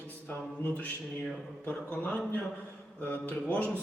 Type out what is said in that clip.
Якісь там внутрішні переконання, тривожність.